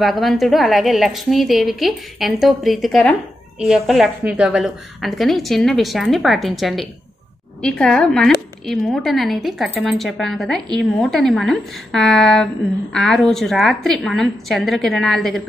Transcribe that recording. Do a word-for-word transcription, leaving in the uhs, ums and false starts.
భగవంతుడు అలాగే లక్ష్మీదేవికి ఎంతో ప్రీతికరం ఈ యొక్క లక్ష్మీ గవ్వలు. అందుకని ఈ చిన్న విషయాన్ని పాటించండి. ఇక మనం ఈ మూటను అనేది కట్టమని చెప్పాను కదా, ఈ మూటని మనం ఆ రోజు రాత్రి మనం చంద్రకిరణాల దగ్గర.